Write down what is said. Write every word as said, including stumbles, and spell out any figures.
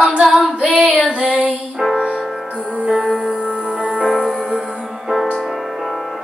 And I'm feeling good.